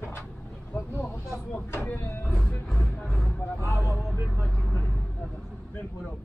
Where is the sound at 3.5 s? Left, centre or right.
Left.